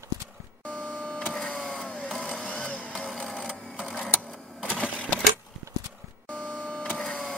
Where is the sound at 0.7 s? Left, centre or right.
Left.